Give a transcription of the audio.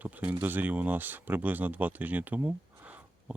Тобто він дозрів у нас приблизно 2 тижні тому.